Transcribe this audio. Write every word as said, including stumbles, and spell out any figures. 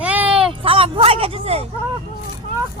শালা ভয় গেছে।